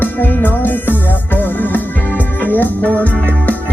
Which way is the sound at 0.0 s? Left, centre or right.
Left.